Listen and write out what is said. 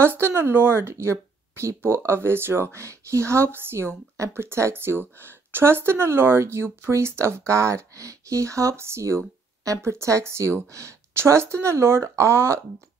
Trust in the Lord, your people of Israel. He helps you and protects you. Trust in the Lord, you priest of God. He helps you and protects you. Trust in the Lord, all